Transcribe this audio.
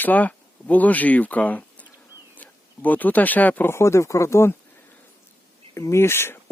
Йшла Боложівка. Бо тут ще проходив кордон між